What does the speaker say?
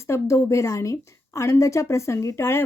स्तब्ध उभे राहणे, आनंदाच्या प्रसंगी टाळ्या.